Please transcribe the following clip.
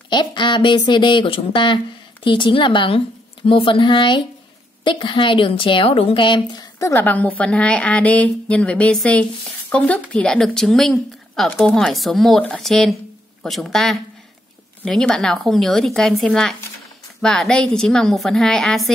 SABCD của chúng ta thì chính là bằng 1/2 tích hai đường chéo, đúng không các em? Tức là bằng 1/2 AD nhân với BC. Công thức thì đã được chứng minh ở câu hỏi số 1 ở trên của chúng ta. Nếu như bạn nào không nhớ thì các em xem lại. Và ở đây thì chính bằng 1/2 AC.